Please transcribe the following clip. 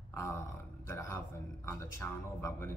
that I have on the channel, but I'm going to